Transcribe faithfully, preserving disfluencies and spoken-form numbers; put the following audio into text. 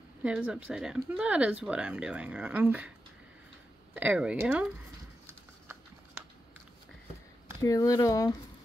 It was upside down. That is what I'm doing wrong. There we go. Your little